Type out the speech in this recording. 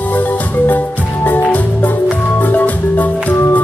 (no speech)